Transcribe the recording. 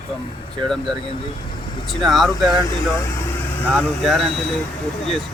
చేయడం జరిగింది. ఇచ్చిన 6 గ్యారంటీలో 4 గ్యారంటీలు పూర్తి.